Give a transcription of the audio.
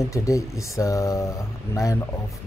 Today is 9 of.